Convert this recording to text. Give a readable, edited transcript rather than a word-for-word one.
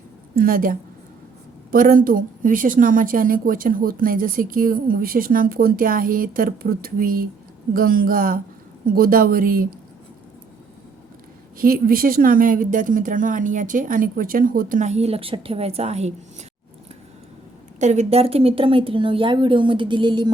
नद्या. परंतु विशेष नामाचे अनेक वचन होत नाही. जसे की विशेष नाम कोणते आहे तर पृथ्वी, गंगा, गोदावरी ही विशेष नामे आहे विद्यार्थी मित्रांनो आणि याचे अनेक वचन होत नाही, लक्षात ठेवायचं आहे. तर विद्यार्थी मित्रमैत्रिणींनो, या व्हिडिओमध्ये दिलेली.